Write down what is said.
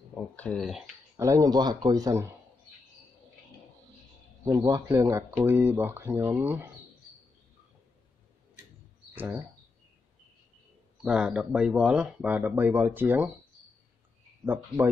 OK ឥឡូវខ្ញុំវាស់អាគុយសិនខ្ញុំវាស់ភ្លើងអាគុយរបស់ខ្ញុំណាបាទ13វ៉ុលបាទ13វ៉ុលជាង13។